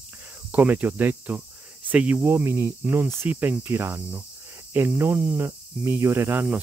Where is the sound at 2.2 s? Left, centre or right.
Right.